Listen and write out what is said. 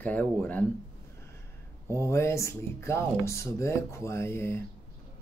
Je Uran. Ovo je slika osobe koja je